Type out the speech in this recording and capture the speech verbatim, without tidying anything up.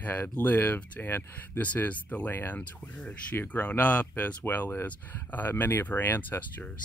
Had lived, and this is the land where she had grown up, as well as uh, many of her ancestors.